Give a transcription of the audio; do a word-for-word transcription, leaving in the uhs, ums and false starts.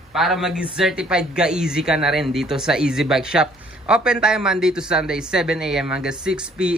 Para maging certified ka easy ka na rin dito sa Easy Bike Shop. Open tayo Monday to Sunday, seven A M hanggang six P